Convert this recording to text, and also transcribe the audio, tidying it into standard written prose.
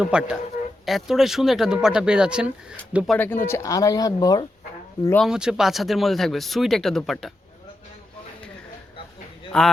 দোপাট্টা এতটাই সুন্দর একটা দোপাট্টা পেয়ে যাচ্ছেন। দোপাট্টা কিন্তু হচ্ছে 2.5 হাত ভর, লং হচ্ছে 5 হাতের মধ্যে থাকবে, সুইট একটা দোপাট্টা। আর।